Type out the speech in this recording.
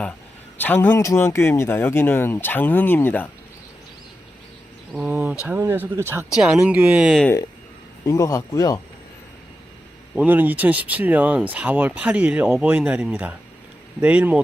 장흥중앙교회입니다. 여기는 장흥입니다. 장흥에서 그렇게 작지 않은 교회인 것 같고요. 오늘은 2017년 4월 8일 어버이날입니다. 내일 뭐